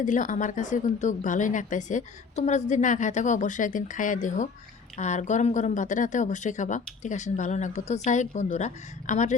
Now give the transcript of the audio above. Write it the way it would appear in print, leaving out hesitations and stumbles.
দিলাম, আমার কাছে কিন্তু ভালোই লাগতেছে। তোমরা যদি না খায় থাকো অবশ্যই একদিন খাইয়া দেহ, আর গরম গরম ভাতের হাতে অবশ্যই খাবা, ঠিক আছে, ভালো লাগবো। তো যাই হোক বন্ধুরা, আমার।